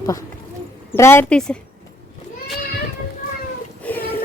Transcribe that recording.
Drawer తీసే.